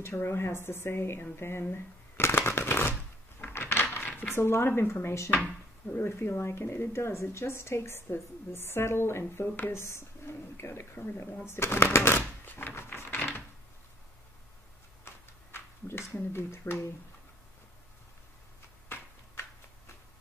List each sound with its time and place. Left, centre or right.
0.0 s speech: left
11.4 s shuffling cards: left
15.1 s tick-tock: left
15.5 s a sound: left
16.2 s speech: left